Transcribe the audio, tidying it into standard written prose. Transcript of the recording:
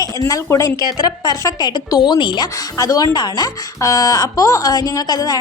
എന്നാൽ കൂടെ എനിക്കത്ര പെർഫെക്റ്റ് ആയിട്ട് തോന്നിയില്ല, അതുകൊണ്ടാണ്. അപ്പോൾ നിങ്ങൾക്കത്.